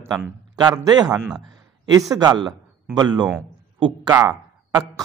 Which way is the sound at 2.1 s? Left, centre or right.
Centre.